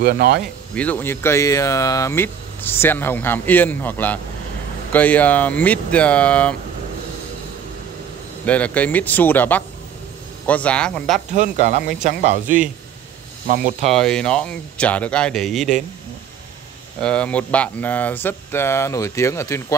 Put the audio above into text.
Vừa nói, ví dụ như cây mít sen hồng Hàm Yên, hoặc là cây mít, đây là cây mít su Đà Bắc, có giá còn đắt hơn cả năm cánh trắng Bảo Duy, mà một thời nó cũng chả được ai để ý đến. Một bạn rất nổi tiếng ở Tuyên Quang.